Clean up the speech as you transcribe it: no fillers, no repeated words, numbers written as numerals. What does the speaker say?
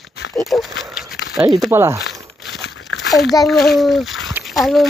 Ito. Ay, ito pala. Ay, dyan yung ano.